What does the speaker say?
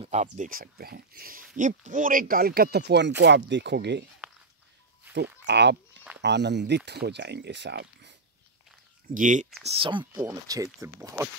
आप देख सकते हैं। ये पूरे कालका तपोवन को आप देखोगे तो आप आनंदित हो जाएंगे साहब। ये संपूर्ण क्षेत्र बहुत।